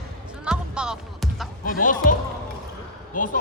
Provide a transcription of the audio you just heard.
준학 오빠가 부장? 어, 넣었어? 넣었어?